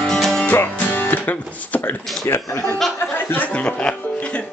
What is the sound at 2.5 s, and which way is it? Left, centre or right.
Speech, left.